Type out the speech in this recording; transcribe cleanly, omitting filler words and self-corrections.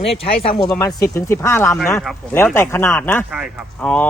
นี่ใช้ทั้งหมดประมาณ 10ถึง15 ลำนะ ใช่ครับผม แล้วแต่ขนาดนะ ใช่ครับ อ๋อ